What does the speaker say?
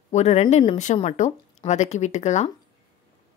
ஒரு 2 நிமிஷம் மட்டும் வதக்கி விட்டுக்கலாம்.